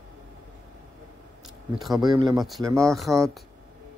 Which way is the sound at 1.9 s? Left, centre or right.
Centre.